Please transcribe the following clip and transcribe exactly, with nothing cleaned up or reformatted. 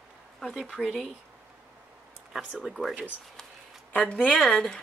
Are they pretty? Absolutely gorgeous. And then